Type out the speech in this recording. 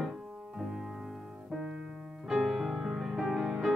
(no speech)